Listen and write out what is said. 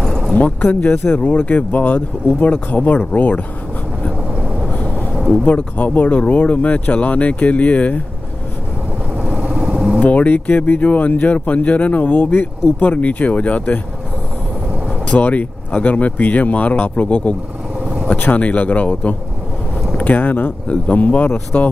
मक्खन जैसे रोड के बाद उबड़ खाबड़ रोड, उबड़ खाबड़ रोड में चलाने के लिए बॉडी के भी जो अंजर पंजर है ना वो भी ऊपर नीचे हो जाते हैं। सॉरी अगर मैं पीजे मार आप लोगों को अच्छा नहीं लग रहा हो तो। क्या है ना, लंबा रास्ता।